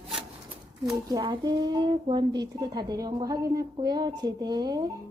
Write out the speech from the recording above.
여기 아들 고환 밑으로 다 내려온 거 확인했고요. 제대.